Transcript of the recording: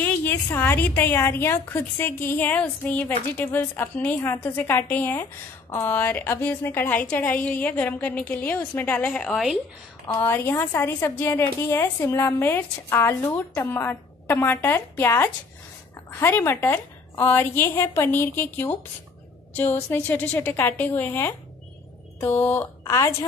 ये सारी तैयारियां खुद से की है उसने, ये वेजिटेबल्स अपने हाथों से काटे हैं और अभी उसने कढ़ाई चढ़ाई हुई है गरम करने के लिए, उसमें डाला है ऑयल। और यहाँ सारी सब्जियाँ रेडी है, शिमला मिर्च, आलू, टमाटर, प्याज, हरे मटर और ये है पनीर के क्यूब्स जो उसने छोटे छोटे काटे हुए हैं। तो आज।